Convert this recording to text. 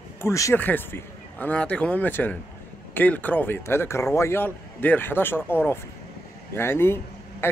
كلشي رخيص فيه. أنا نعطيكم مثلا كاين الكروفيت هذاك ال royal داير 11 اورو فيه، يعني.